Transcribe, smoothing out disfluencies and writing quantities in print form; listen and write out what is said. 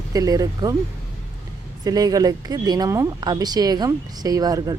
இருக்கும் சிலைகளுக்கு தினமும் அபிஷேகம் செய்வார்கள்.